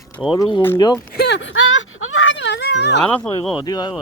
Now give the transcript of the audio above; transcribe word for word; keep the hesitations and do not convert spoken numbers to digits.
얼음 공격? 아, 엄마 하지 마세요. 안 아파 이거. 어디 가요?